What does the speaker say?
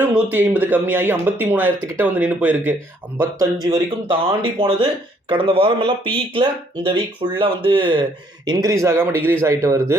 150 கம்மியாகி 53,000 கிட்ட வந்து நின்று போயிருக்கு. 55 வரைக்கும் தாண்டி போனது கடந்த வாரம் எல்லாம் பீக்கில். இந்த வீக் ஃபுல்லாக வந்து இன்க்ரீஸ் ஆகாமல் டிக்ரீஸ் ஆகிட்டு வருது.